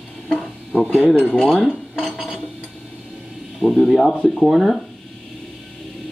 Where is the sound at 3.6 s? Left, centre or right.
Centre.